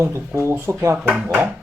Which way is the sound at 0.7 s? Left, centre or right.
Right.